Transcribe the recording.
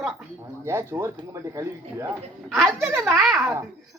ஏன் சோறு திங்க மாட்டே, கழுவிக்கியா? அதுலடா.